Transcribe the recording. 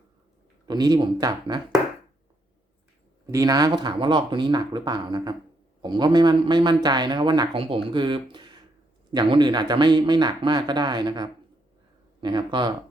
ตัวนี้ที่ผมจับนะ ดีนะเขาถามว่ารอกตัวนี้หนักหรือเปล่านะครับ ผมก็ไม่มั่นใจนะครับ ว่าหนักของผมคือ อย่างคนอื่นอาจจะไม่หนักมากก็ได้นะครับ ก็